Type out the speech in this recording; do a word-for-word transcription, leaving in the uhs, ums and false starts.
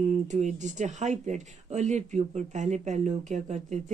To a distant high place. Earlier people, पहले पहले लोग क्या करते थे?